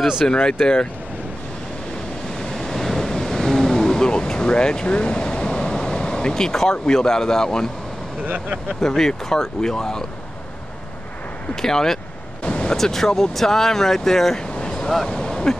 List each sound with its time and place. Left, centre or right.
0.3 s speech: left
2.4 s vehicle: centre
4.9 s speech: left
8.8 s speech: centre
11.6 s speech: centre
12.4 s waves: left
12.7 s speech: centre
14.7 s a sound: centre